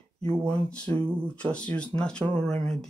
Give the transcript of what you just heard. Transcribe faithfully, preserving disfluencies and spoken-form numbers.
You want to just use natural remedy.